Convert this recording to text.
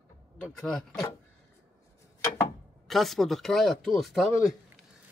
Do kraja. Kad smo do kraja to stavili,